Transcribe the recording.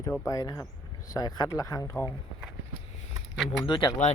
ทั่วไปนะครับ สายคัดระฆังทอง ผมดูจากรอย